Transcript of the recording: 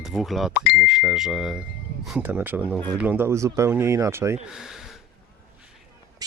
2 lat i myślę, że te mecze będą wyglądały zupełnie inaczej.